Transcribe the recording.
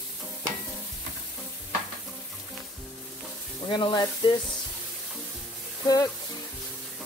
We're gonna let this cook.